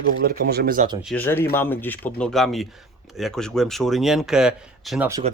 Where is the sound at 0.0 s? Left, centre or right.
Right.